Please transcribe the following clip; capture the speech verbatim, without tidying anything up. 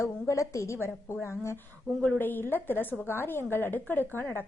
உங்களை தேடி வரப்போறாங்க. உங்களுடைய இல்லத்துல சுபகாரியங்கள் அடுக்கடுக்கா நடக்க.